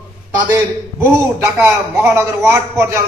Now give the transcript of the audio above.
তাদের বহু ঢাকা মহানগর ওয়ার্ড পর্যায়ে।